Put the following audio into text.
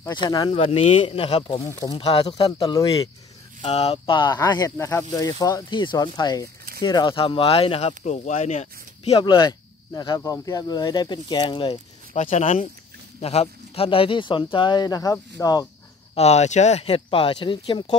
เพราะฉะนั้นวันนี้นะครับผมพาทุกท่านตะลุย ป่าหาเห็ดนะครับ โดยเฉพาะที่สวนไผ่ที่เราทำไว้นะครับ ปลูกไว้เนี่ยเพียบเลยนะครับผมเพียบเลยได้เป็นแกงเลย เพราะฉะนั้น นะครับท่านใดที่สนใจนะครับ ดอก เชื้อเห็ดป่าชนิดเข้มข้น